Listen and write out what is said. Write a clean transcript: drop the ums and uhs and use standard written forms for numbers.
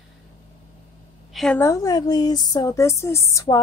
Hello lovelies, so this is